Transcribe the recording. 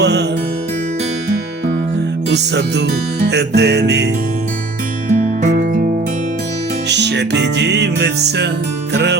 У саду Едемі ще підійметься трава.